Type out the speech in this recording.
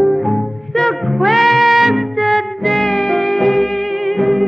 Sequestered day.